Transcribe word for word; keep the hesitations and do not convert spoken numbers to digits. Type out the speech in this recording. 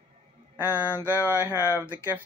And there I have the gift.